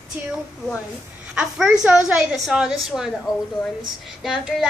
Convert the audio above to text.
2, 1. At first I was like, I saw this one of the old ones. Then after that,